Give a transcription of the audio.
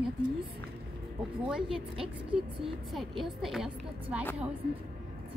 Dies, obwohl jetzt explizit seit 1.1.2000.